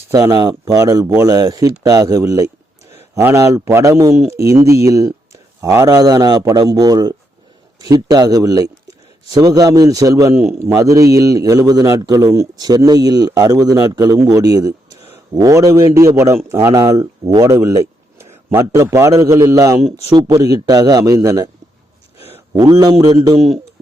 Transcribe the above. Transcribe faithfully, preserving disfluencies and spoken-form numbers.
மஸ்தானா பாடல் போல ஹிட் ஆகவில்லை. ஆனால் படமும் இந்தியில் ஆராதனா படம் போல் ஹிட் ஆகவில்லை. சிவகாமியின் செல்வன் மதுரையில் எழுபது நாட்களும் சென்னையில் அறுபது நாட்களும் ஓடியது. ஓட வேண்டிய படம், ஆனால் ஓடவில்லை. மற்ற பாடல்கள் எல்லாம் சூப்பர் ஹிட்டாக அமைந்தன. உள்ளம் ரெண்டும்.